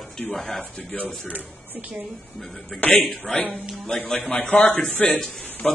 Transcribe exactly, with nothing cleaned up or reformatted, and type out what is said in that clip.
Do I have to go through? Security. The, the gate, right? Oh, yeah. Like, like my car could fit, but